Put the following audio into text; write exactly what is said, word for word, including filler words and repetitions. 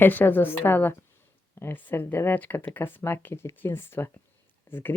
Я ще достала е, серделечка, така смаки дитинства з.